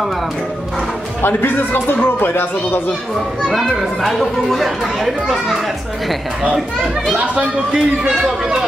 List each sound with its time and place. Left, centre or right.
1.2 s a man's voice: left
3.4 s speech: centre
7.2 s speech: right